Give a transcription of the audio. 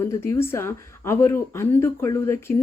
ಒಂದು ದಿವಸ ಅವರು ಅಂದುಕೊಳ್ಳುವುದಕ್ಕಿಂತ.